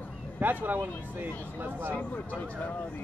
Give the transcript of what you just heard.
That's what I wanted to say, just less loud. Totality.